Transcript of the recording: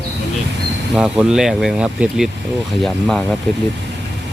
มาคนแรกเลยนะครับ เพชรฤทธิ์โอ้ขยันมากครับเพชรฤทธิ์